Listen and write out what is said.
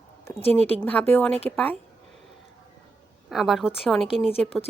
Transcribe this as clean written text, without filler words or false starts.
জেনেটিকভাবেও অনেকে পায়, আবার হচ্ছে অনেকে নিজের প্রতি।